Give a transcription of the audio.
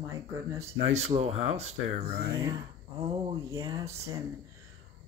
My goodness. Nice little house there, right? Yeah. Oh, yes. And